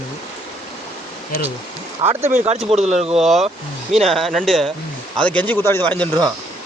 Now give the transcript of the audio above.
அடுத்த மீன் கடிச்சு போடுறதுல இருக்கோ மீனை நண்டு, அதை கெஞ்சி குத்தாடி வாங்கி தின்றும்.